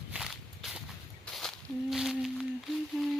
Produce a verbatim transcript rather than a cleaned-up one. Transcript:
Mm-hmm.